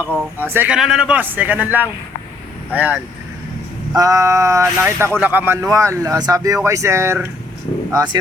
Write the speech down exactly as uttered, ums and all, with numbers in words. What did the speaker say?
Ko. Ah, second hand ano, boss? Second hand lang. Ayan. Ah, nakita ko naka-manual. Ah, sabi ko kay sir, ah, si